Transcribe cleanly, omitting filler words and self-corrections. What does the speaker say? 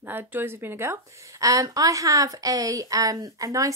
Joys of being a girl. I have a nice